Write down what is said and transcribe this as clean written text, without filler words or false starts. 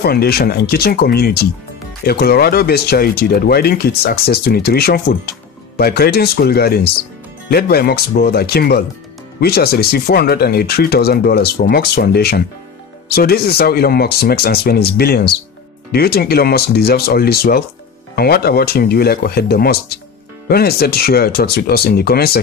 Foundation and Kitchen Community, a Colorado-based charity that widens kids' access to nutrition food by creating school gardens, led by Musk's brother Kimbal, which has received $483,000 from Musk's Foundation. So this is how Elon Musk makes and spends his billions. Do you think Elon Musk deserves all this wealth? And what about him do you like or hate the most? Don't hesitate to share your thoughts with us in the comment section.